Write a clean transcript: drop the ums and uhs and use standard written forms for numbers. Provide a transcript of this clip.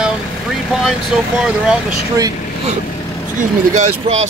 Three pines so far, they're out in the street. Excuse me, the guy's processing.